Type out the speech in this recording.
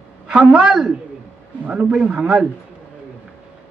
Hangal! Ano ba yung hangal?